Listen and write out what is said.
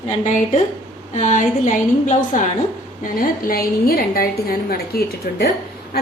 രണ്ടായിട്ട്, ഇത് lining blouse ആണ്. ഞാൻ ലൈനിങ് രണ്ടായിട്ട് ഞാൻ മടക്കി ഇട്ടിട്ടുണ്ട്.